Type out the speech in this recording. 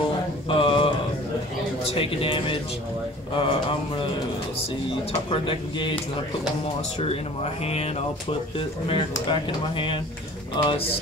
Take a damage. I'm gonna, let's see, top card deck engage, and then I put one monster into my hand. I'll put the Marik back into my hand.